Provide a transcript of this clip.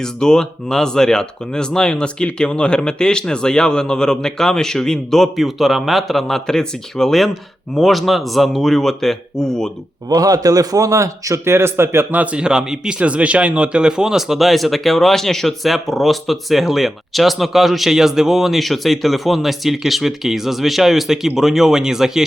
Гніздо на зарядку. Не знаю, наскільки воно герметичне, заявлено виробниками, що він до 1,5 метра на 30 хвилин можна занурювати у воду. Вага телефона 415 грам. І після звичайного телефона складається таке враження, що це просто цеглина. Чесно кажучи, я здивований, що цей телефон настільки швидкий. Зазвичай ось такі броньовані захищені